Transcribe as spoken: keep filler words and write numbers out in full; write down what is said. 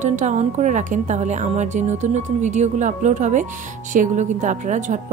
বাটনটা অন করে রাখেন তাহলে আমার যে নতুন নতুন ভিডিওগুলো আপলোড হবে সেগুলো কিন্তু আপনারা ঝটপট।